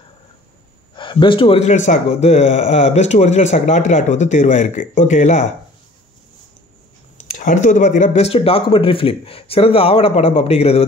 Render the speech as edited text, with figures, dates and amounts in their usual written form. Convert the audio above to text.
Best original song வந்து, best original song நாட்டு நாட்டு வந்து தேர்வாயிருக்கு. ஓகேங்களா? அடுத்து வந்து பார்த்தீங்கன்னா best documentary film, சிறந்த ஆவணப்படம் அப்படிங்கிறது.